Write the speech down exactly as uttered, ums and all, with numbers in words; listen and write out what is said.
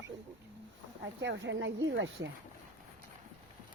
А ця вже наїлася.